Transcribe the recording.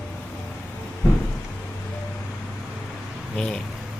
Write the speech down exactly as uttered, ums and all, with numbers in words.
นี่